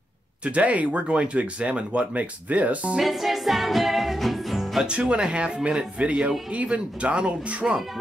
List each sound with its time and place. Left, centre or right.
0.4 s speech: right
3.0 s music: centre
4.8 s speech: right